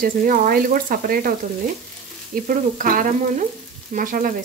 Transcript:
చేసింది. ఆయిల్ కూడా సపరేట్ అవుతుంది. ఇప్పుడు కారమును మసాలా.